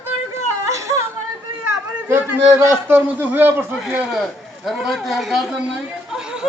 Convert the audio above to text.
তুমি এই রাস্তার মধ্যে হইয়া পড়ছো কি? আরে ভাই, কি আর গার্জেন নাই?